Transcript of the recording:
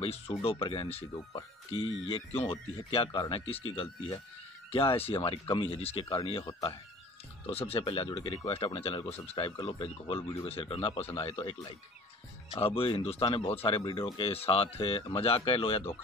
भाई pseudo pregnancy के ऊपर कि ये क्यों होती है, क्या कारण है, किसकी गलती है, क्या ऐसी हमारी कमी है जिसके कारण ये होता है। तो सबसे पहले आज जुड़ के रिक्वेस्ट, अपने चैनल को सब्सक्राइब कर लो, पेज को फॉलो, वीडियो को शेयर करना, पसंद आए तो एक लाइक। अब हिंदुस्तान में बहुत सारे ब्रीडरों के साथ मजाक कह लो या धोखा।